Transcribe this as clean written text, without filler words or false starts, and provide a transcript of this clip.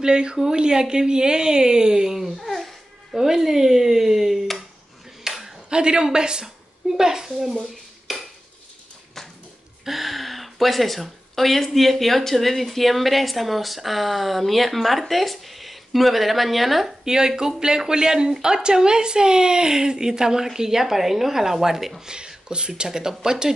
Julia, qué bien. ¡Ole! Ah, tira un beso. Un beso, amor. Pues eso, hoy es 18 de diciembre, estamos a martes, 9 de la mañana, y hoy cumple Julia 8 meses. Y estamos aquí ya para irnos a la guardia, con su chaquetón puesto.